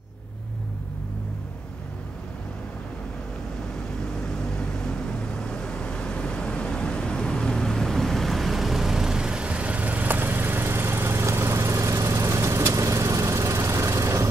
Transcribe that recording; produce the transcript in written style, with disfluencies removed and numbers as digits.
(no speech)